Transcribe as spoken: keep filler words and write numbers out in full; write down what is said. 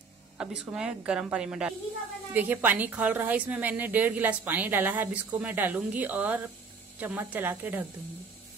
अब इसको मैं गर्म पानी में डाल, देखिए पानी खौल रहा है, इसमें मैंने डेढ़ गिलास पानी डाला है। अब इसको मैं डालूंगी और चम्मच चला के ढक दूंगी।